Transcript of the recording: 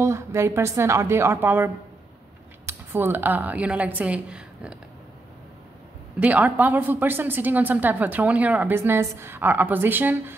Very person, or they are powerful, you know, like say they are powerful person sitting on some type of a throne here, or business, or position.